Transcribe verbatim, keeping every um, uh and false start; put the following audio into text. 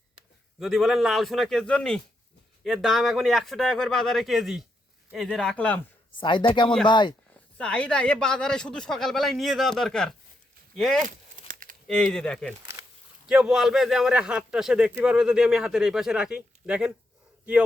যদি বলেন লাল সোনা কের জন্যই, এর দাম এখন একশো টাকা করে বাজারে কেজি। এই যে রাখলাম। চাহিদা কেমন ভাই? চাহিদা এ বাজারে শুধু সকালবেলায় নিয়ে যাওয়া দরকার। এ এই যে দেখেন, কেউ বলবে যে আমার এই হাতটা সে দেখতে পারবে যদি আমি হাতের এই পাশে রাখি। দেখেন কি।